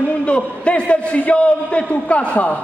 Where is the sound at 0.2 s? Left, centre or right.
Left.